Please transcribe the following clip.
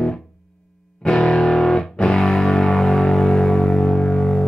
(no speech)